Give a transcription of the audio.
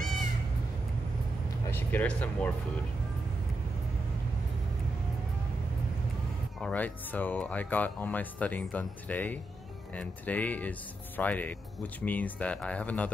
I should get her some more food. Alright, so I got all my studying done today, and today is Friday, which means that I have another